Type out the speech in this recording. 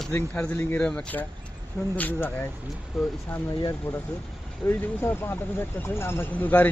দার্জিলিং ফার্জিলিং এরকম একটা সৌন্দর্য জায়গায় আছি। তো এই সামনে এয়ারপোর্ট আছে, ওই যে উঁচা পাহাড়টা দেখতেছেন, আমরা কিন্তু গাড়ি।